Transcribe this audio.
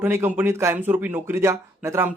कंपनीत कायमस्वरूपी नोकरी द्या, नाहीतर.